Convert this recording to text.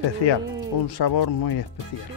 Especial, un sabor muy especial.